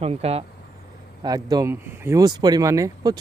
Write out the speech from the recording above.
সংখ্যা একদম হিউজ পরিমাণে।